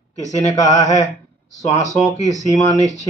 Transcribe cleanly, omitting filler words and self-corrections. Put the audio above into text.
किसी ने कहा है, श्वासों की सीमा निश्चित।